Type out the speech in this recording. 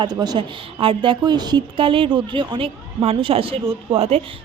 বসায়। আর দেখো এই শীতকালে রোদ্রে অনেক মানুষ আসে রোদ পোয়াতে।